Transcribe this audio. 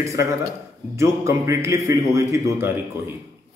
रखा था, जो कम्प्लीटली फिल हो गई थी 2 तारीख को ही।